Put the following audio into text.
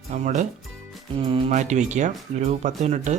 നമ്മൾ മാറ്റി വയ്ക്കുക. ഒരു 10 മിനിറ്റ്.